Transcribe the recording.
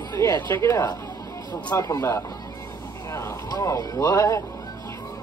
Yeah, check it out. That's what I'm talking about. Oh, what?